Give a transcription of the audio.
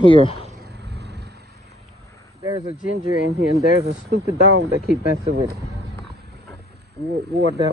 Here. There's a ginger in here, and there's a stupid dog that keep messing with it. Water that.